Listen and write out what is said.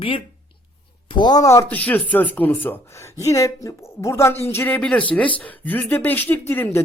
Bir puan artışı söz konusu. Yine buradan inceleyebilirsiniz. %5'lik dilimde.